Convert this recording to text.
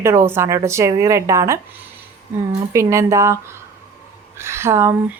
റോസാണ് കേട്ടോ, ചെറിയ റെഡാണ്. പിന്നെന്താ?